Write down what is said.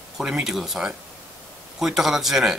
これ見てください。こういった形でね、